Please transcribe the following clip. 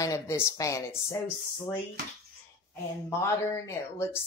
Of this fan. It's so sleek and modern. It looks